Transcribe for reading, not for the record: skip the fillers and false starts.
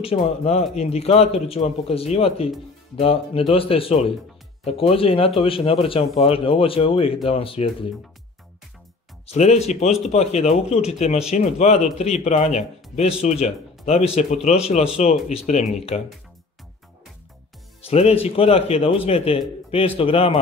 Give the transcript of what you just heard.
Na indikator će vam pokazivati da nedostaje soli. Također i na to više ne obraćamo pažnju, ovo će uvijek da vam svijetli. Sljedeći postupak je da uključite mašinu 2 do 3 pranja bez suđa da bi se potrošila so iz spremnika. Sljedeći korak je da uzmete 500 g.